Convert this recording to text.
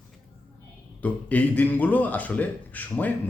তো এই দিনগুলো আসলে সময়।